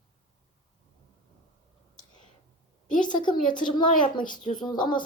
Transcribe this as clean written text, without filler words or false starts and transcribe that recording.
Bir takım yatırımlar yapmak istiyorsunuz ama